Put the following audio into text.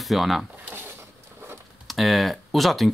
Funziona. Usato in